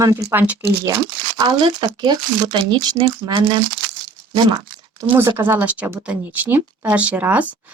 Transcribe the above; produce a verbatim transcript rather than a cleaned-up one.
Мене тюльпанчики є, але таких ботанічних в мене нема. Тому заказала ще ботанічні перший раз.